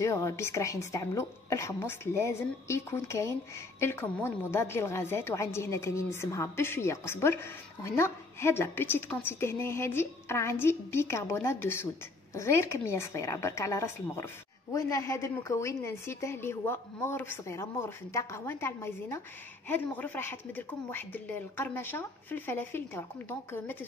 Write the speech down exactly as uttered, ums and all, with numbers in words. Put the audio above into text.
Puisque راح نستعملوا الحمص لازم يكون كاين الكمون مضاد للغازات. وعندي هنا تاني نسمها بشوية قزبر. وهنا هاد la petite quantité هنايا هادي راه عندي bicarbonate de soude، غير كمية صغيرة برك على راس المغرف. وهنا هذا المكون نسيته اللي هو مغرف صغيرة، مغرف نتاع قهوة نتاع المايزينا. هذا المغرف راح تمد لكم واحد القرمشه في الفلافل نتاعكم، donc ما.